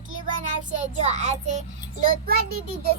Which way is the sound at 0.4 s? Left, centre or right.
Right.